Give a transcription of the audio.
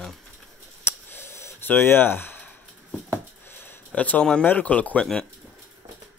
So yeah, that's all my medical equipment.